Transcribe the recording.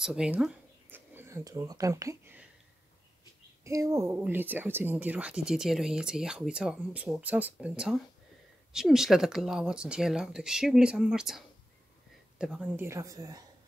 صبينه هانتوما باقي نقي. ايوا وليت عاوتاني ندير واحد اليديه ديالو هي حتى هي خويتها وصوبتها وصبنتها، شمشت لها داك اللاواط ديالها وداكشي، وليت عمرتها. دابا غنديرها في.